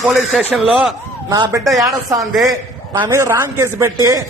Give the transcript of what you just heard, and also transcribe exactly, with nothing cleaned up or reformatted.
Police station లో నా బిడ్డ ఏడస్తాంది, నా మీద రాంగ్ కేసు పెట్టి.